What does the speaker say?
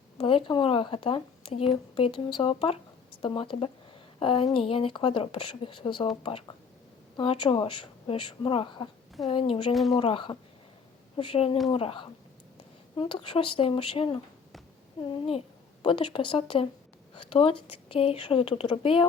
Велика мураха, та? Тоді поїдемо в зоопарк, здамо тебе. Ні, я не квадробер, щоб їхати в зоопарк. Ну а чого ж? Ви ж мураха. Ні, вже не мураха. Вже не мураха. Ну так що, сідай в машину? Ні. Будеш писати, хто ти такий, що ти тут робив.